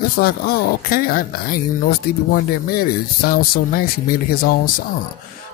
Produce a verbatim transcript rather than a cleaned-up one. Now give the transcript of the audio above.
It's like, oh, okay. I, I didn't even know Stevie Wonder made it. It sounds so nice. He made it his own song.